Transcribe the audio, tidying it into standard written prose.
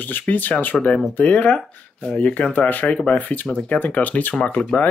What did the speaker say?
Dus de speed sensor demonteren. Je kunt daar zeker bij een fiets met een kettingkast niet zo makkelijk bij.